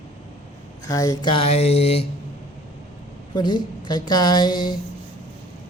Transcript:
ไข่ไก่ พูดดิไข่ไก่